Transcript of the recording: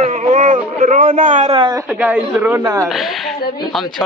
रोना आ रहा है गाइस, रोना आ रहा है। हम।